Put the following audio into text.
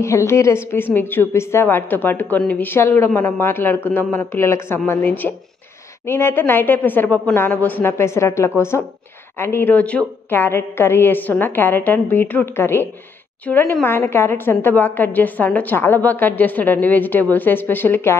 Healthy recipes మీకు చూపిస్తా, వాటితో పాటు కొన్ని విషయాలు కూడా మనం మాట్లాడుకుందాం మన పిల్లలకు సంబంధించి. నేనైతే నైటే పెసరపప్పు నానబోసిన పెసరట్ల కోసం. అండ్ ఈరోజు క్యారెట్ కర్రీ చేస్తున్నా, carrot and beetroot curry. చూడండి మా ఆయన క్యారెట్స్ ఎంత బాగా కట్ చేస్తాడో, చాలా బాగా కట్ చేస్తాడండి వెజిటేబుల్స్, ఎస్పెషల్లీ.